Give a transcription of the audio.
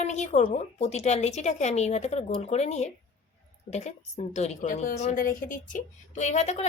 আমি কি করব, প্রতিটা লেচিটাকে আমি এইভাবে করে গোল করে নিয়ে এটাকে তৈরি করে নিচ্ছি, এর মধ্যে রেখে দিচ্ছি। তো এইভাবে করে।